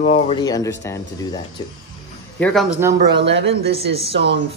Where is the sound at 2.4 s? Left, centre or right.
Centre.